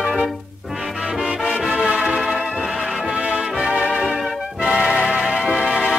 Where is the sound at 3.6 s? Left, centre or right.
Right.